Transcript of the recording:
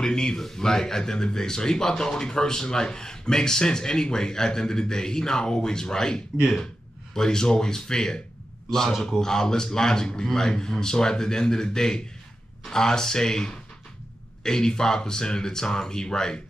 Than either. Like at the end of the day. So he about the only person like makes sense anyway at the end of the day. He not always right. Yeah. But he's always fair. Logical. So I list logically, like, so at the end of the day, I say 85% of the time he right.